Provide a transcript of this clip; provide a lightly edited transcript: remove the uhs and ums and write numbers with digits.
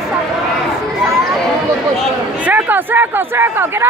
Circle, circle, circle. Get up.